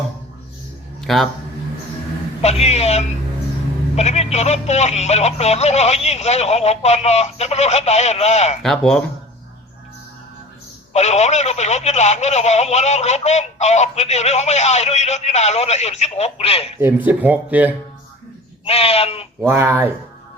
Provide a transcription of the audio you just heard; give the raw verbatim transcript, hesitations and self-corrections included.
ครับ บัดนี้บัดนี้พี่โจรรถปล้นบัดนี้ผมโดดลงแล้วเขายิงใส่ของผมก่อนเนาะจะเป็นรถคันไหนอ่ะนะ ครับผม บัดนี้ผมเลยลงไปรบยึดหลังรถออกมาผมหัวหน้ารบลงเอาเอาปืนเอ็มของไม่อายด้วยรถที่หน้ารถเอ็มสิบหกกูดิ เอ็มสิบหกเจ แมน วาย